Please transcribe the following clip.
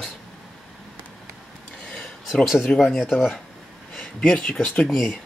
Срок созревания этого перчика 100 дней.